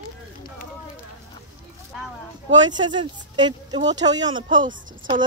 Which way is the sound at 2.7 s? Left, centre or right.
Centre.